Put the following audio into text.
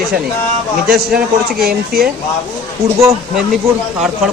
স্টেশনে। মির্জা স্টেশনে করেছে কি এমসিএ পূর্ব মেদিনীপুর আর।